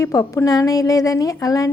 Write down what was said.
పప్పు నానేయలేదని అలాంటి.